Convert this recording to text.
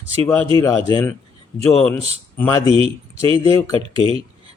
Sivaji Rajan, Jones, Mathi, Jaidev Khadke.